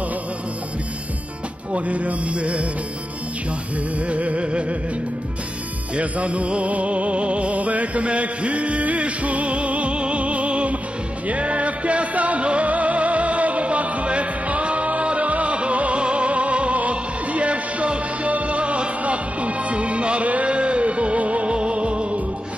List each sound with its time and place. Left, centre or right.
1.7 s music: right
4.1 s music: right
5.9 s music: right